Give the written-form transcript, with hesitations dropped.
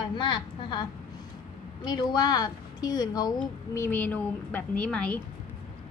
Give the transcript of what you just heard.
อยมากนะคะ ไม่รู้ว่าที่อื่นเขามีเมนูแบบนี้ไหม